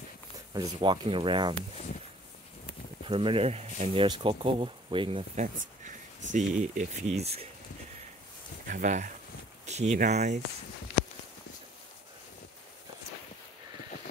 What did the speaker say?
I'm just walking around the perimeter, and there's Coco waiting the fence. See if he's have a keen eyes.